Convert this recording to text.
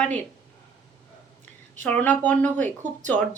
ভগবানের শরণাপন্ন হয়ে খুব